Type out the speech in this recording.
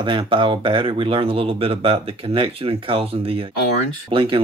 Amp hour battery. We learned a little bit about the connection and causing the orange blinking